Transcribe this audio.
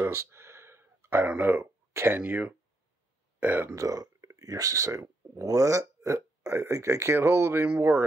says, I don't know, can you? And Yursi say, what? I can't hold it anymore.